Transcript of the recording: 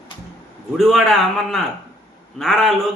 Gudivada Amarnath Nara.